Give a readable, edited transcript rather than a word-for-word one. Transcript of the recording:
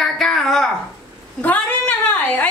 काका ह? घरे में है।